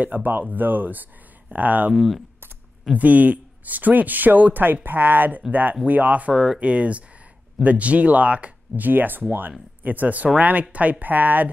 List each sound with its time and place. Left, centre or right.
0.0 s speech: right
2.0 s speech: centre
3.0 s speech: right
6.3 s speech: centre
6.6 s speech: right